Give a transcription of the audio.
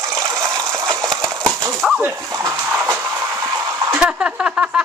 Oh!